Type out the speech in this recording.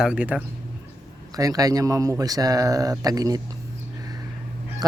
Tawag dito. Kayang-kaya niya mamuhay sa tag-init.